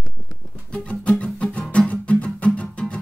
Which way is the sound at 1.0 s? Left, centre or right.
Left.